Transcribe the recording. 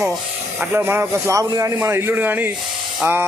అట్లా మన ఒక స్లాబ్ను కానీ మన ఇల్లును కానీ.